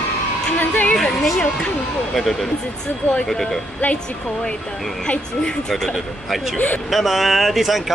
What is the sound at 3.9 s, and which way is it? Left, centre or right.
Speech, centre.